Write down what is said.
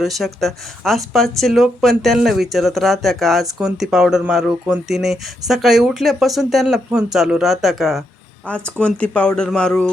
शकता. आसपासचे लोक पण त्यांना विचारत राहत्या का आज कोणती पावडर मारू, कोणती नाही. सकाळी उठल्यापासून त्यांना फोन चालू राहता का आज कोणती पावडर मारू.